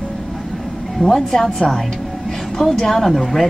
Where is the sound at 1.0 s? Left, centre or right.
Centre.